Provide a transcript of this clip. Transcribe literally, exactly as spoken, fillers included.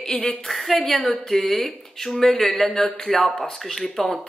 Il est très bien noté. Je vous mets le, la note là parce que je ne l'ai pas en tête.